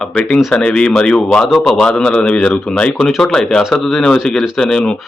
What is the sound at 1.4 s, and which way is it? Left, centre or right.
Speech, centre.